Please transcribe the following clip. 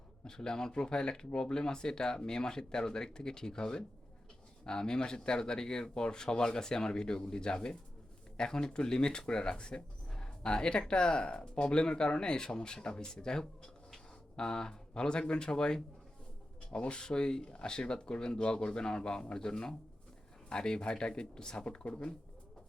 আসলে আমার প্রোফাইল একটা প্রবলেম আছে, এটা মে মাসের 13 তারিখ থেকে ঠিক হবে। মে মাসের 13 তারিখের পর সবার কাছে আমার ভিডিওগুলি যাবে। এখন একটু লিমিট করে রাখছে, এটা একটা প্রবলেমের কারণে এই সমস্যাটা হয়েছে। যাই হোক, ভালো থাকবেন সবাই, অবশ্যই আশীর্বাদ করবেন, দোয়া করবেন আমার বাবা মার জন্য, আর এই ভাইটাকে একটু সাপোর্ট করবেন।